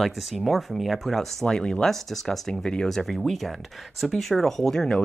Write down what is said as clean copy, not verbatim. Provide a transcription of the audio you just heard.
Like to see more from me, I put out slightly less disgusting videos every weekend, so be sure to hold your nose.